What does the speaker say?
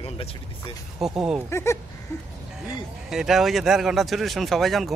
ঘন্টা ছুটি দিছে। ও, এটা ওই যে 1.5 ঘন্টা ছুটির সময় সবাই যখন।